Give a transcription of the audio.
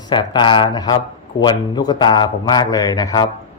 แสบตานะครับ กวนลูกตาผมมากเลยนะครับ